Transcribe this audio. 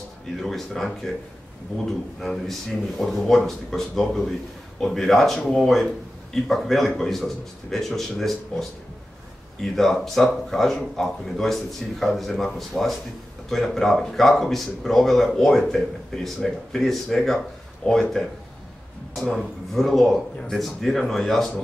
I druge stranke budu na visini odgovornosti koje su dobili od birača u ovoj ipak velikoj izlaznosti, većoj od 60%. I da sad pokažu, ako im je doista cilj HDZ maknuti s vlasti, da to i naprave. Kako bi se provele ove teme, prije svega. Prije svega ove teme. Sam vam vrlo decidirano i jasno.